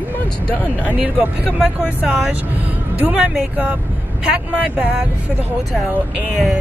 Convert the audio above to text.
Much done. I need to go pick up my corsage, do my makeup, pack my bag for the hotel, and